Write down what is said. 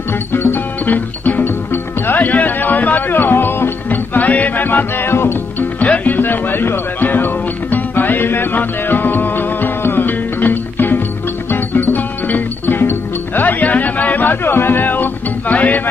Ahí viene o Mateo, ahí me Mateo,